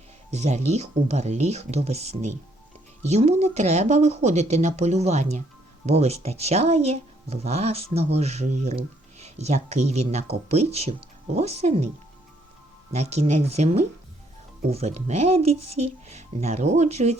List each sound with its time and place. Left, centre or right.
0.3 s speech: right
12.9 s speech: right